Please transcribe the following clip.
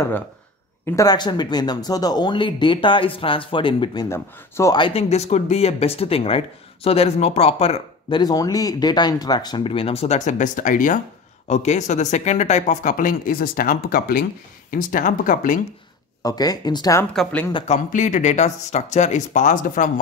Interaction between them. So the only data is transferred in between them. So I think this could be a best thing, right? So there is no proper, there is only data interaction between them. So that's the best idea. Okay, so the second type of coupling is a stamp coupling. In stamp coupling, okay, in stamp coupling, the complete data structure is passed from